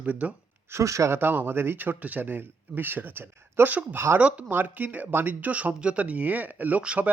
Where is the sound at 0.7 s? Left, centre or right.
Right.